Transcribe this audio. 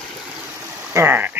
All right.